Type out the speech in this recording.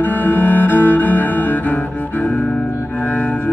(no speech)